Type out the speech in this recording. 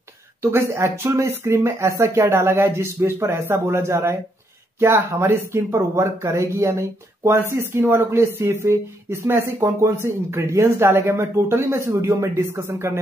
तो guys actual में इस क्रीम में ऐसा क्या डाला गया है जिस बेस पर ऐसा बोला जा रहा है, क्या हमारी स्किन पर वर्क करेगी या नहीं, कौन सी स्किन वालों के लिए सेफ है, इसमें ऐसे कौन कौन से इंग्रेडिएंट्स डाले गए, मैं टोटली इस वीडियो में डिस्कशन करने।